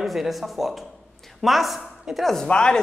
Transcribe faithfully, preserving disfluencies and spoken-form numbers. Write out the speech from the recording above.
Ver essa foto. Mas, entre as várias